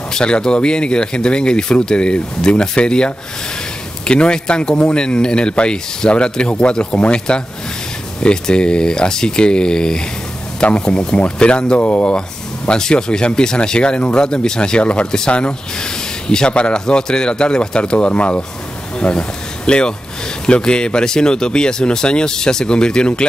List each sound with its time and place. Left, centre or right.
0.1 s speech: centre